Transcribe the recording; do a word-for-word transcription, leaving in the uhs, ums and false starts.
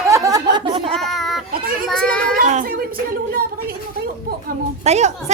Patayuin mo sila, Lola. Sayawin mo sila, Lola. Patayuin mo, tayo po, kamo. Tayo.